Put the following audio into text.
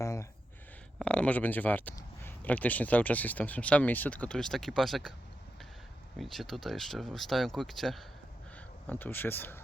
Ale może będzie warto. Praktycznie cały czas jestem w tym samym miejscu, tylko tu jest taki pasek. Widzicie, tutaj jeszcze wystają kłykcie, a tu już jest.